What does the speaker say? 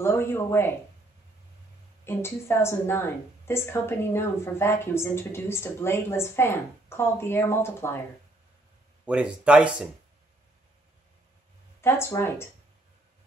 Blow you away. In 2009, this company known for vacuums introduced a bladeless fan called the Air Multiplier. What is Dyson? That's right.